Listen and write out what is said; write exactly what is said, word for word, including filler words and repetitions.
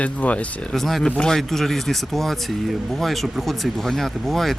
Відбувається? Ви знаєте, бувають дуже різні ситуації. Буває, що приходиться і доганяти, буває.